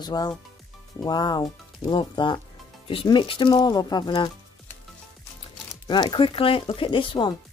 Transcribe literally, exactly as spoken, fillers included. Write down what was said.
As well. Wow, love that. Just mixed them all up, haven't I? Right, quickly, look at this one.